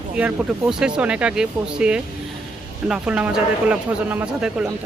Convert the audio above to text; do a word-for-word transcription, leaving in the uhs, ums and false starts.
এয়ারপোর্টে পৌঁছেছি অনেক আগে, পৌঁছিয়ে নফল নামাজ আদায় করলাম, ফজর নামাজ আদায় করলাম।